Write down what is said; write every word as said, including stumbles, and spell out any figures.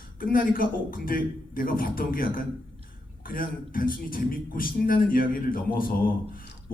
끝나니까 어 근데 내가 봤던 게 약간 그냥 단순히 재밌고 신나는 이야기를 넘어서.